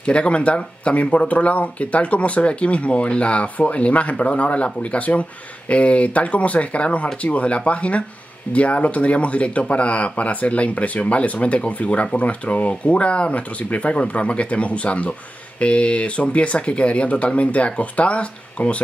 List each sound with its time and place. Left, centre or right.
0.0 s speech: left